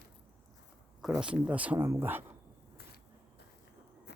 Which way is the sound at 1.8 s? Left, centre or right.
Right.